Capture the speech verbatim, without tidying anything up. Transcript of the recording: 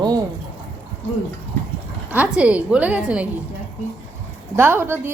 আছে, গলে গেছে নাকি? দাও ওটা দিয়ে।